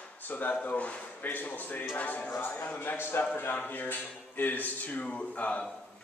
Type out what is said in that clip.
So that the basement will stay nice and dry. And the next step for down here is to